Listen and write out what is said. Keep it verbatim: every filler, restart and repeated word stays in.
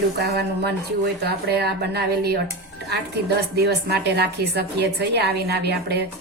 ખાવાનું મન થયું હોય તો આપણે આ બનાવેલી આઠથી દસ દિવસ માટે રાખી શકીએ છીએ. આવીને આવી આપણે.